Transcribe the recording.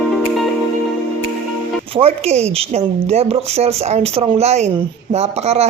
Fourth cage ng De Bruxelles Armstrong Line. Napakarami.